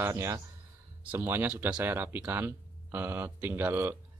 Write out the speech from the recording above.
Ya. Semuanya sudah saya rapikan, tinggal.